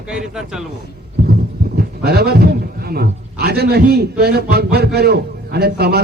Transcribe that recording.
કઈ રીતના ચાલવું, બરાબર છે ને? આજે નહીં તો એને પગભર કર્યો અને તમારા.